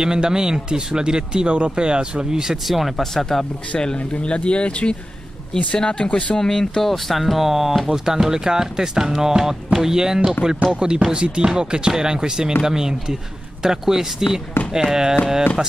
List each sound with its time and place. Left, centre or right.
0.0 s speech: centre
3.0 s speech: centre
3.7 s speech: left
6.0 s speech: left
6.3 s speech: centre